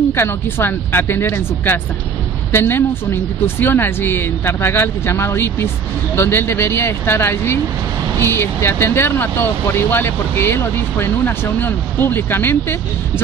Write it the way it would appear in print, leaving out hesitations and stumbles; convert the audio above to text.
Nunca nos quiso atender en su casa. Tenemos una institución allí en Tartagal llamado IPIS, donde él debería estar allí y atendernos a todos por iguales, porque él lo dijo en una reunión públicamente.